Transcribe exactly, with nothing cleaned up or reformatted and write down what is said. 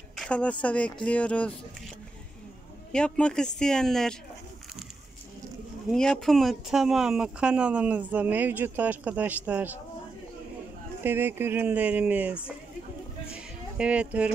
Talas'a bekliyoruz. Yapmak isteyenler, yapımı tamamı kanalımızda mevcut arkadaşlar. Bebek ürünlerimiz. Evet.